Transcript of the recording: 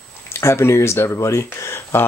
Happy New Year's to everybody.